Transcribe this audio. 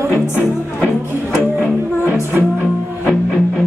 It's not like you did not try.